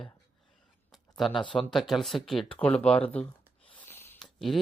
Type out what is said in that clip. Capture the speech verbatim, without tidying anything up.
ತನ್ನ ಸ್ವಂತ ಕೆಲಸಕ್ಕೆ ಇಟ್ಕೊಳ್ಬಾರದು. ಈ.